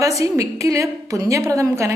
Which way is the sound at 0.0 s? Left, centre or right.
Right.